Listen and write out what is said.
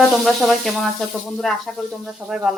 তোমরা সবাই কেমন আছো? তো বন্ধুরা, আশা করি তোমরা সবাই ভালো।